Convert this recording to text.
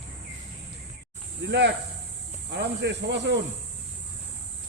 Relax, আরামসে শবাসন।